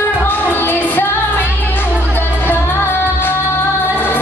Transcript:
Only sorry you got caught.